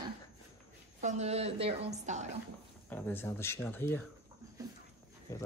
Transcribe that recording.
From their own style. There's another shell here.